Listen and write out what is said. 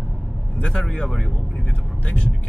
In that area where you open, you get a protection. You